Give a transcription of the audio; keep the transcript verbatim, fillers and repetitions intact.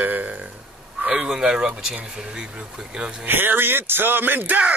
Everyone gotta rock the champion from the league real quick, you know what I'm saying? Harriet Tubman down!